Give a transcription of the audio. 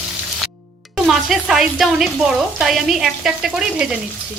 মাছের সাইজটা অনেক বড়, তাই আমি একটা একটা করেই ভেজে নিচ্ছি।